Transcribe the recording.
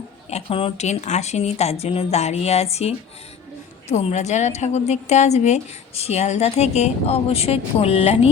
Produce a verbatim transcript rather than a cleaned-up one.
এখনও ট্রেন আসেনি, তার জন্য দাঁড়িয়ে আছি। তোমরা যারা ঠাকুর দেখতে আসবে শিয়ালদা থেকে, অবশ্যই কল্যাণী।